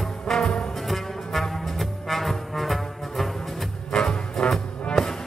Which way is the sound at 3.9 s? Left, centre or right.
Left.